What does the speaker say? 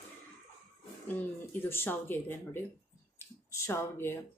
ಇದು ಶಾವಿಗೆ ಇದೆ ನೋಡಿ, ಶಾವಿಗೆ.